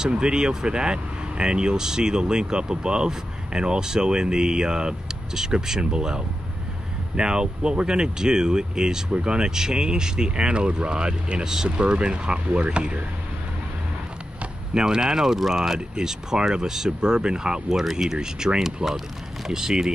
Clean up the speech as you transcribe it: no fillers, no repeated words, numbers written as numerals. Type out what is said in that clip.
Some video for that, and you'll see the link up above and also in the description below. Now, what we're going to do is we're going to change the anode rod in a Suburban hot water heater. Now, an anode rod is part of a Suburban hot water heater's drain plug. You see the